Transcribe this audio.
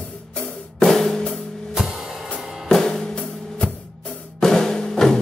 (no speech)